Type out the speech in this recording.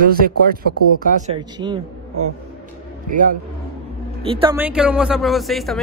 Os recortes pra colocar certinho, ó, tá ligado? E também quero mostrar pra vocês também.